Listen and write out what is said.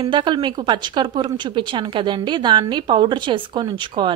ఇందాక మీకు పచ్చకర్పూరం చూపించాను కదండి, దాన్ని పౌడర్ చేసుకొని ఉంచుకోవాలి.